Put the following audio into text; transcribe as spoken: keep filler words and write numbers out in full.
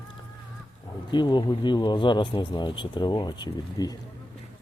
Гуділо, гуділо, а зараз не знаю, чи тривога, чи відбій.